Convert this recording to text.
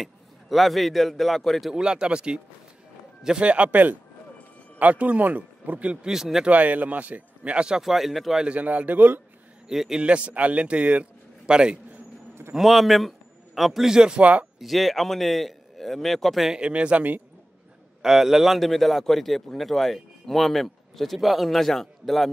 La veille de la Korité ou la Tabaski, je fais appel à tout le monde pour qu'il puisse nettoyer le marché. Mais à chaque fois, il nettoie le général de Gaulle et il laisse à l'intérieur pareil. Moi-même, en plusieurs fois, j'ai amené mes copains et mes amis le lendemain de la Korité pour nettoyer. Moi-même, je ne suis pas un agent de la.